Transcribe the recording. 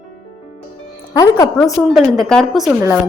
அதுக்கப்புறம் சுண்டல், இந்த கருப்பு சுண்டலை வந்து.